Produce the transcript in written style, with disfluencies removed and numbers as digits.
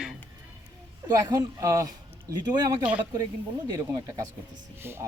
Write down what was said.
তো এখন লিটু ভাই আমাকে হঠাৎ করে একদিন বললো যে এরকম একটা কাজ করতেছি। তো।